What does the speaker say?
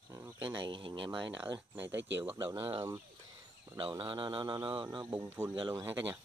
Cái này thì ngày mai nở, này tới chiều bắt đầu nó bung phun ra luôn ha cả nhà.